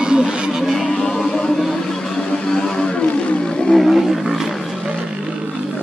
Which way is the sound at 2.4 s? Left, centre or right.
Left.